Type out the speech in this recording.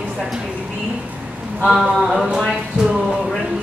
Activity. I would like to recognize